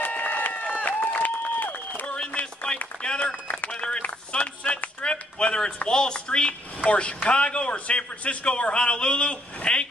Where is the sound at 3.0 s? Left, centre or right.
Left.